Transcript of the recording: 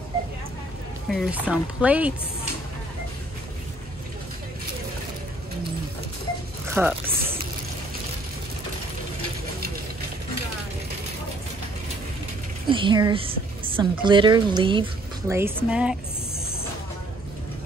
Here's some plates. Cups. Here's some glitter leaf placemats.